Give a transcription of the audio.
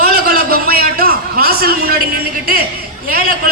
கொல பொம்மையாட்டம் வாசல் முன்னாடி நின்னுக்கிட்டு ஏழை.